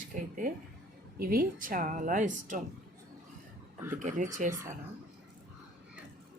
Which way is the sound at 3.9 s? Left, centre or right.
Right.